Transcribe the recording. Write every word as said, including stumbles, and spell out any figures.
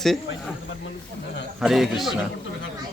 Hare Krishna.